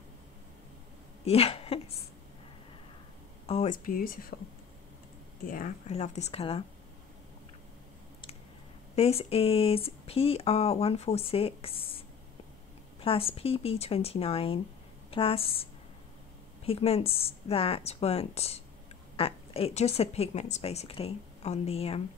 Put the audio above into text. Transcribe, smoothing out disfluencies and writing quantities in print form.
Yes. Oh, it's beautiful. Yeah, I love this colour. This is PR146 plus PB29 plus pigments that weren't, it just said pigments basically on the.